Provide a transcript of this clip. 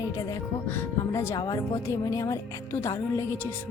এটা দেখো, আমরা যাওয়ার পথে মানে আমার এত দারুণ লেগেছে।